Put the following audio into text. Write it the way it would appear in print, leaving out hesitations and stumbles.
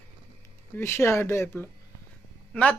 विषय हार्ड आहे आपला. ना.